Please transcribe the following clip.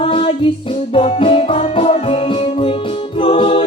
Радістю до хліва побігли.